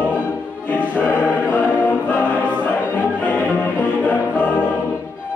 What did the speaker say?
Die Schönheit und Weisheit in ewiger Kron.